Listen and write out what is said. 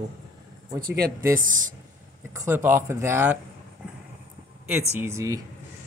Once you get this, the clip off of that, it's easy.